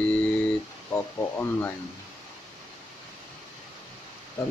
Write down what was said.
Di toko online.